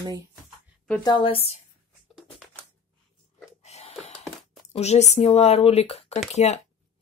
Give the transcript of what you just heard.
Пыталась, уже сняла ролик, как я